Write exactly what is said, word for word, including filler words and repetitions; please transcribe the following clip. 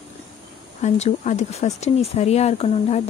அஞ்சு, அதுக்கு ஃபஸ்ட்டு நீ சரியாக இருக்கணும்டா.